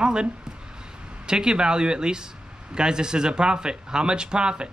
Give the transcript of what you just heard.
Solid. Ticket value at least. Guys, this is a profit. How much profit?